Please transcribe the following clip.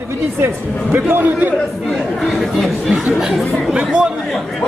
Ведіть сесію. Виконуйте. Виконуйте.